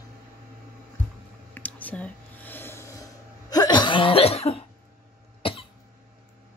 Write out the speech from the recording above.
So.